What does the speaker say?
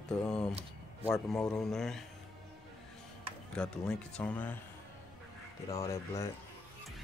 The wiper motor on there. Got the linkage on there. Did all that black.